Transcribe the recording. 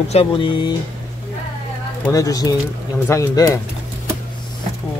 구독자분이 보내주신 영상인데.